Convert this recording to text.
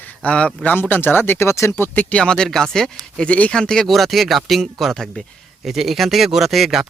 Rambutan চারা দেখতে পাচ্ছেন প্রত্যেকটি আমাদের গাছে এই যে এইখান থেকে গোড়া থেকে গ্রাফটিং করা থাকবে, এই যে এখান থেকে গোড়া থেকে।